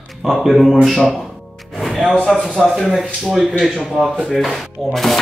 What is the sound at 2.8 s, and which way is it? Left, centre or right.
Speech, centre.